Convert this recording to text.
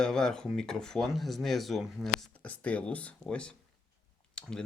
Зверху мікрофон, знизу стилус. Ось.